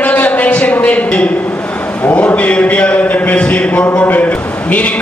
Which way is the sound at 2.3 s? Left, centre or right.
Left.